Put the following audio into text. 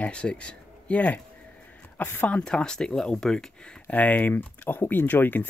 Essex. Yeah, a fantastic little book. I hope you enjoy going